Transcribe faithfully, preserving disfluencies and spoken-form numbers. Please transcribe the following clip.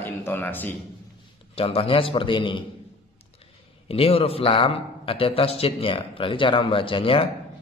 Intonasi. Contohnya seperti ini. Ini huruf lam ada tasydidnya, berarti cara membacanya.